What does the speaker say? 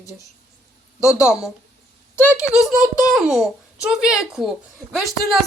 Idziesz? Do domu. Do jakiego znowu domu? Człowieku, weź ty nas.